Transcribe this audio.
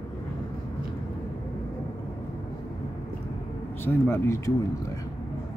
Something about these joins there.